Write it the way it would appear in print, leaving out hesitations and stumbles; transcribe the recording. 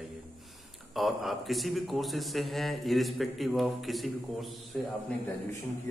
और आप किसी भी कोर्सेज से हैं, इरिस्पेक्टिव ऑफ किसी भी कोर्स से आपने ग्रेजुएशन किया।